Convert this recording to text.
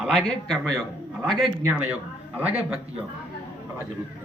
అలాగే కర్మయోగం, అలాగే జ్ఞానయోగం, అలాగే భక్తి యోగం అలా జరుగుతుంది.